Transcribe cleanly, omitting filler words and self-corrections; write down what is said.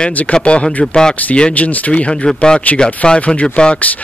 A couple of hundred bucks, the engine's 300 bucks, you got 500 bucks.